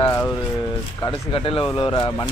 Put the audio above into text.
அவர் கடைசி கட்டையில் உள்ள ஒரு.